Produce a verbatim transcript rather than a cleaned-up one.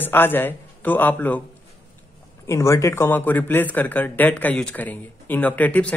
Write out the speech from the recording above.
आ जाए तो आप लोग इन्वर्टेड कॉमा को रिप्लेस कर कर डेट का यूज करेंगे। इन ऑप्टेटिव।